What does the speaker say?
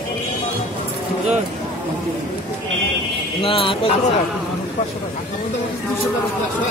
না।